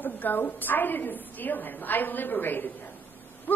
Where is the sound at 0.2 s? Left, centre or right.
Left.